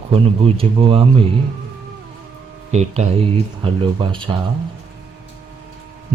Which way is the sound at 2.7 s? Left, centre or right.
Right.